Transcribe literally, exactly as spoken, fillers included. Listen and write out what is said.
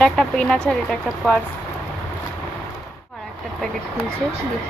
একটা পেন আছে আর এটা একটা পার্স। আর একটা প্যাকেট খুলছে। দেখি।